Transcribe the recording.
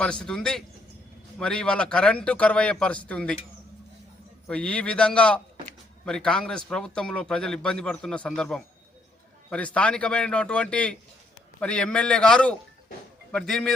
పరిస్థితి ఉంది. మరి వాళ్ళ కరెంటు కరువయ్యే పరిస్థితి ఉంది. ఈ విధంగా మరి కాంగ్రెస్ ప్రభుత్వంలో ప్రజలు ఇబ్బంది పడుతున్న సందర్భం. మరి స్థానికమైనటువంటి మరి ఎమ్మెల్యే గారు మరి దీని మీద.